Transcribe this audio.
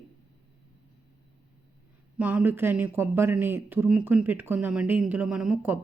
మామిడికాయని కొబ్బరిని తురుముకుని పెట్టుకుందామండి. ఇందులో మనము కొబ్బరి.